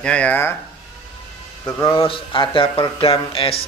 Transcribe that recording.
Ya. Terus ada peredam.